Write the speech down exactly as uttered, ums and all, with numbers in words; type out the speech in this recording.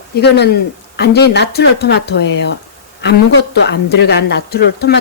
이거는 완전히 natural 토마토예요. 아무것도 안 들어간 natural 토마토.